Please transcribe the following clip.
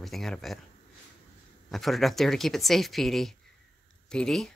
Everything out of it. I put it up there to keep it safe, Petey. Petey?